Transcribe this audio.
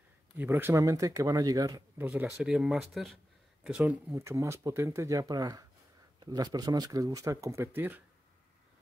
Y próximamente que van a llegar los de la serie Master, que son mucho más potentes ya para las personas que les gusta competir.